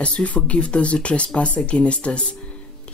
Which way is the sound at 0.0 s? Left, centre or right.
Left.